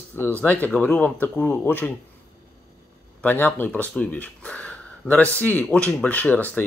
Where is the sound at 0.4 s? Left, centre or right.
Left.